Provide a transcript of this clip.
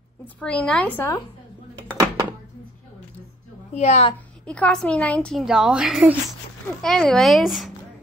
It's pretty nice, huh? Yeah, it cost me $19. Anyways.